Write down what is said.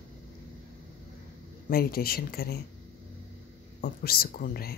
Meditation करें और पुरसुकून रहें।